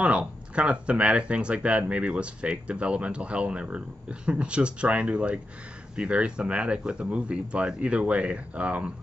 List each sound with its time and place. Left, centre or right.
0.0 s speech: right